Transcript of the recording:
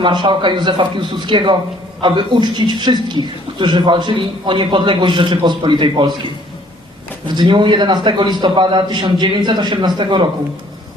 Marszałka Józefa Piłsudskiego, aby uczcić wszystkich, którzy walczyli o niepodległość Rzeczypospolitej Polskiej. W dniu 11 listopada 1918 roku.